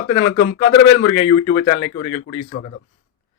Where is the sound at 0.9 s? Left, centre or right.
Left.